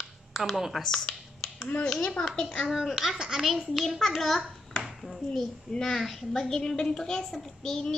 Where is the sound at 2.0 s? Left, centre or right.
Left.